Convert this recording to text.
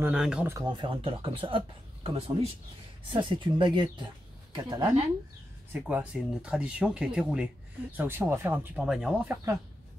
On en a un grand parce qu'on va en faire un tout à l'heure comme ça, hop, comme un sandwich. Ça, c'est une baguette catalane. C'est quoi? C'est une tradition qui a été roulée. Ça aussi, on va faire un petit pan bagnat. On va en faire plein.